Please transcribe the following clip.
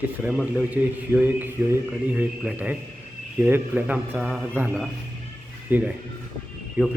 तिसऱ्या मजल्यावरचे ह्यो एक, ह्यो एक आणि ह्यो एक फ्लॅट आहे. ह्यो एक फ्लॅट आमचा झाला. ठीक आहे. ह्यो.